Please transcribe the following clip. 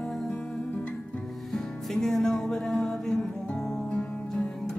Thinking over that I've been more than.